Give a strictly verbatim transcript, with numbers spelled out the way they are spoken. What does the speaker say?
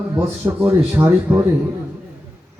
বস্ত্র পরে, শাড়ি পরে।